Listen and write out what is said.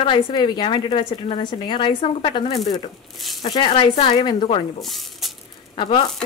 Rice വേവിക്കാൻ വേണ്ടിയിട്ട് വെച്ചിട്ടുണ്ടെന്ന് വെച്ചിട്ടുണ്ടെങ്കിൽ റൈസ് നമുക്ക് പെട്ടെന്ന് വെന്ത് കിട്ടും. പക്ഷേ റൈസ് ആകെ വെന്ത് കുഴഞ്ഞു പോകും. അപ്പോൾ